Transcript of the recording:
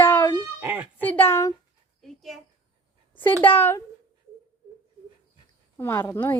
Down, sit down, sit down. മറന്നുപോയി.